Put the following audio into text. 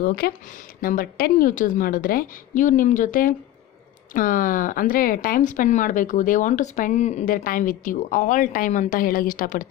Okay, number 10 ನೀವು choose ಮಾಡಿದ್ರೆ ಇವ್ರು ನಿಮ್ಮ ಜೊತೆ ಅಂದರೆ ಟೈಮ್ ಸ್ಪೆಂಡ್ ಮಾಡಬೇಕು. They want to spend their time with you all time ಅಂತ ಹೇಳೋಕೆ ಇಷ್ಟಪಡ್ತೀನಿ.